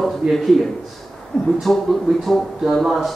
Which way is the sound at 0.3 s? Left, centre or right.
Centre.